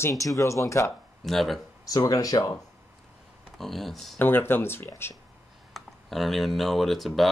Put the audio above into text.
Seen Two Girls, One Cup? Never. So we're going to show them. Oh, yes. And we're going to film this reaction. I don't even know what it's about.